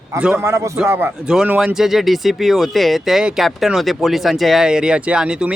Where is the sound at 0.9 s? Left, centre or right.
Right.